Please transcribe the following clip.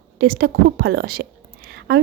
টেস্টটা খুব ভালো আসে। আমি।